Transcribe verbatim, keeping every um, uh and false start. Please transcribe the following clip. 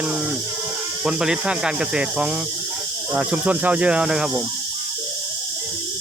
ผลผลิตทางการเกษตรของ เอ่อชุมชนชาวเยอะเรานะครับผม